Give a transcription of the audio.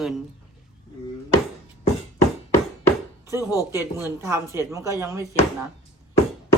น อืม ซึ่ง6-7 หมื่นทำเสร็จมันก็ยังไม่เสร็จนะ